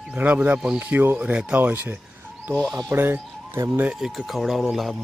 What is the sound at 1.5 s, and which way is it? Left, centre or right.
Speech, right.